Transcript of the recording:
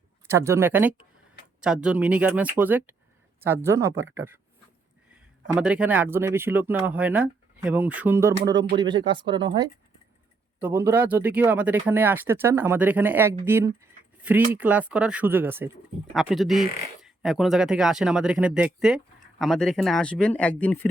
চারজন মেকানিক, চারজন mini garments project, চারজন অপারেটর। আমাদের এখানে আটজনের বেশি লোক নেওয়া হয় না এবং সুন্দর মনোরম পরিবেশে কাজ করানো হয়। তো বন্ধুরা, যদি কেউ আমাদের এখানে আসতে চান, আমাদের এখানে একদিন ফ্রি ক্লাস করার সুযোগ আছে। আপনি যদি কোনো জায়গা থেকে আসেন আমাদের এখানে দেখতে, আমাদের এখানে আসবেন, একদিন ফ্রি।